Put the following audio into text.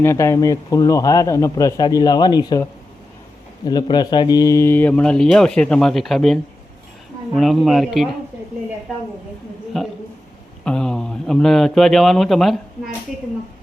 ટાઈમે એક ફૂલનો હાર અને પ્રસાદી લાવવાની છે, એટલે પ્રસાદી હમણાં લઈ આવશે તમારે રેખાબેન હમણાં માર્કેટ. એટલે લેતા આવો. હા, હમણાં ચો જવાનું તમારે? માર્કેટમાં.